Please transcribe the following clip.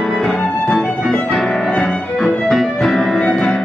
(no speech)